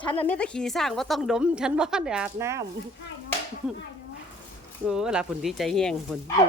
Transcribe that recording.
ฉันน่ะมีแต่ขี่สร้างว่าต้องดม ฉันบ่ได้อาบน้ำ โอ้ล่ะพุ่นดีใจแฮงพุ่น